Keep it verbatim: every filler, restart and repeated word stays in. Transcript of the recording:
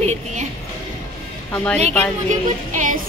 लेती हैं। लेकिन हमारे पास मुझे कुछ ऐसा।